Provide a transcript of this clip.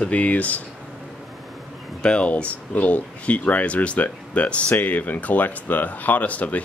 These bells, little heat risers that save and collect the hottest of the